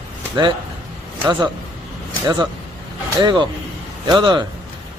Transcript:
넷, 다섯, 여섯, 일곱, 여덟.